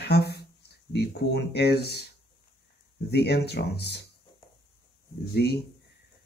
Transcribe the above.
المتحف بيكون is the entrance، the.